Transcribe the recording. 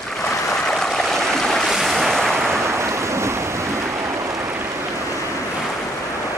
(no speech)